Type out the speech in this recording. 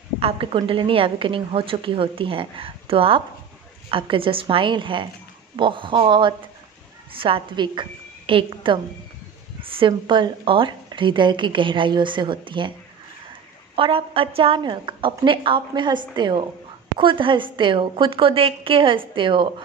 आपकी कुंडलिनी अवेकनिंग हो चुकी होती है तो आपके जो स्माइल है बहुत सात्विक, एकदम सिंपल और हृदय की गहराइयों से होती है। और आप अचानक अपने आप में हंसते हो, खुद हंसते हो, खुद को देख के हंसते हो।